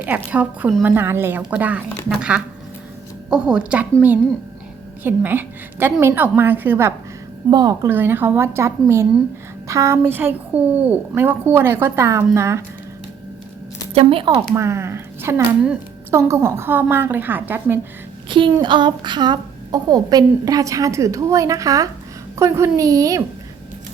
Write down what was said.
แอบชอบคุณมานานแล้วก็ได้นะคะ โอ้โห Judgment เห็นไหม Judgment ออกมาคือแบบบอกเลยนะคะว่า Judgment ถ้าไม่ใช่คู่ ไม่ว่าคู่อะไรก็ตามนะ จะไม่ออกมา ฉะนั้นตรงกับหัวข้อมากเลยค่ะ Judgment King of Cup โอ้โห เป็นราชาถือถ้วยนะคะ คนคนนี้